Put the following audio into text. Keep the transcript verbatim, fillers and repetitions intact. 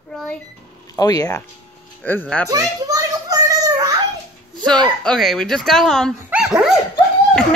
Really? Oh, yeah. This is happening. Tank, you wanna go for another ride? So, okay, we just got home.